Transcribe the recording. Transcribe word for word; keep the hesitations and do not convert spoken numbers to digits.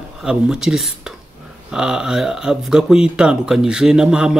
Aba umukirisitu. A- a- avuga ko yitandukanyije na Muhammad.